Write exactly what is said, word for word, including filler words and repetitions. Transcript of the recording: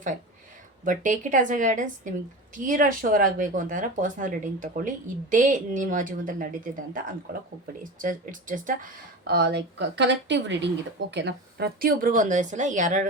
Fine, but take it as a guidance. ನಿಮಗೆ ತೀರಾ sure ಆಗಬೇಕು ಅಂತಂದರೆ ಪರ್ಸ್ನಲ್ ರೀಡಿಂಗ್ ತೊಗೊಳ್ಳಿ. ಇದೇ ನಿಮ್ಮ ಜೀವನದಲ್ಲಿ ನಡೀತಿದೆ ಅಂತ ಅಂದ್ಕೊಳ್ಳೋಕೆ ಹೋಗ್ಬೇಡಿ. It's just it's just like collective reading ಇದು, ಓಕೆನಾ? ಪ್ರತಿಯೊಬ್ಬರಿಗೂ ಒಂದೇ ಸಲ ಯಾರು.